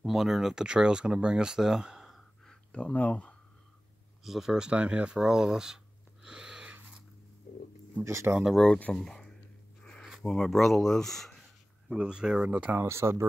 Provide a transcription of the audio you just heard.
I'm wondering if the trail's going to bring us there. Don't know. This is the first time here for all of us. I'm just down the road from where my brother lives. He lives here in the town of Sudbury.